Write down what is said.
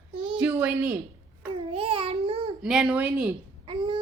चिऊ वहिनी, ज्ञान वहिनी.